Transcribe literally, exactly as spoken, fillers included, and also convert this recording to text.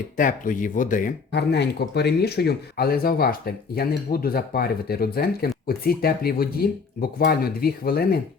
Теплої води. Гарненько перемішую, але зауважте, я не буду запарювати родзинки. У цій теплій воді буквально дві хвилини.